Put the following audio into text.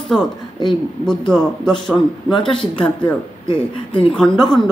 এই বুদ্ধ দর্শন 9টা সিদ্ধান্তকে তিনি খণ্ড খণ্ড।